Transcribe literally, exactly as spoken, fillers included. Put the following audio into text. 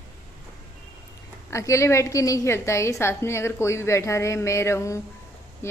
अकेले बैठ के नहीं खेलता ये, साथ में अगर कोई भी बैठा रहे, मैं रहूँ।